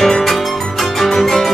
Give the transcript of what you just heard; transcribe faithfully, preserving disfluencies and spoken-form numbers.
(no speech)